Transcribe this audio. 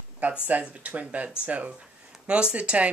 About the size of a twin bed. So most of the time